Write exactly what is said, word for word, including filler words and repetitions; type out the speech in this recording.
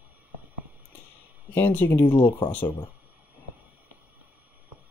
And so you can do the little crossover.